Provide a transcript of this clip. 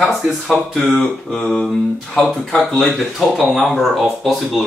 Task is how to calculate the total number of possible